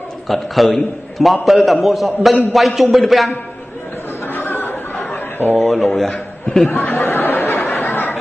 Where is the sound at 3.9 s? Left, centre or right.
Left.